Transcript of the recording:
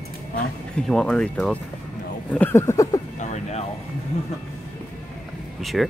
Huh? You want one of these pillows? No. Not right now. You sure?